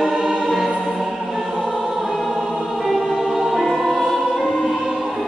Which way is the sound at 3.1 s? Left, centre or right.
Centre.